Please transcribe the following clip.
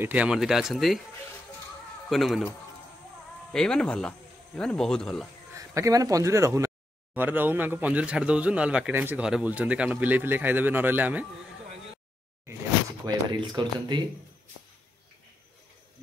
ଏଠି ଆମର ଦୁଇଟା ଅଛନ୍ତି କୁନୁ ମୁନୁ। ଏଇମାନେ ଭଲ, ଏମାନେ ବହୁତ ଭଲ। ବାକି ମାନେ ପଞ୍ଜୁରୀରେ ରହୁନା, ଘରେ ରହୁନୁ, ଆଙ୍କୁ ପଞ୍ଜୁରୀ ଛାଡ଼ି ଦେଉଛୁ, ନହେଲେ ବାକି ଟାଇମ୍ ସେ ଘରେ ବୁଲୁଛନ୍ତି, କାରଣ ବିଲେଇ ଫିଲେଇ ଖାଇଦେବେ ନ ରହିଲେ ଆମେ। ଏଇଠି ଆମ ଚିକୁ ଭାଇ ରିଲ୍ସ କରୁଛନ୍ତି।